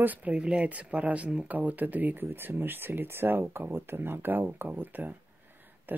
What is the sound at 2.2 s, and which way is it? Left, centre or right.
Speech, right.